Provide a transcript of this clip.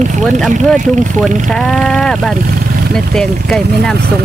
ฝนอำเภอทุ่งฝนค่ะ บ้านแม่แตงใกล้แม่น้ำสง